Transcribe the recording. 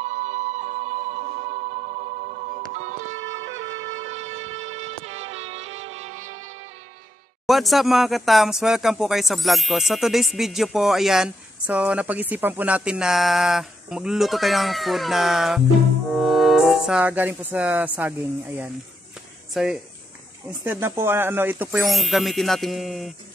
What's up mga katams? Welcome po kayo sa vlog ko. So today's video po, ayan. So napag-isipan po natin na magluluto tayo ng food na sa galing po sa saging, ayan. So instead na po ito po yung gamitin nating